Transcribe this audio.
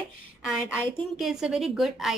And I think it's a very good